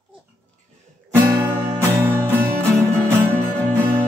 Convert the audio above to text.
(no speech)